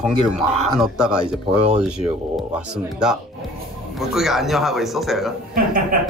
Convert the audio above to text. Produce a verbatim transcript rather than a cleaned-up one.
공기를 막 넣다가 이제 보여주시려고 왔습니다. 물고기 안녕하고 있었어요.